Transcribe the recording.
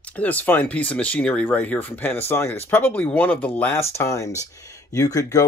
This fine piece of machinery right here from Panasonic is probably one of the last times you could go